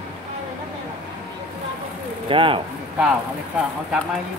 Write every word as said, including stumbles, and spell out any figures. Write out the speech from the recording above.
เก้า เก้าเอาเลขเก้าเอาจับมา